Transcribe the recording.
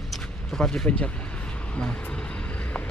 ប្រកាសជាពេញចិត្តបាទ។